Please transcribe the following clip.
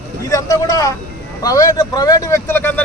ఇదంతా కూడా ప్రైవేటు వ్యక్తులకందరికీ.